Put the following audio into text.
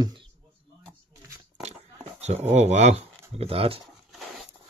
So, oh wow, look at that.